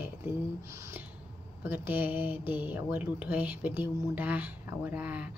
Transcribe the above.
သူ ပကတဲဒ်အဝဲလူထွဲ ပဒ့မူဒါ အဝဲဒၣ်